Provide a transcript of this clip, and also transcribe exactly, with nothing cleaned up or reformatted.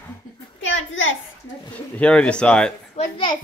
Okay, what's this? He already saw it. What's this?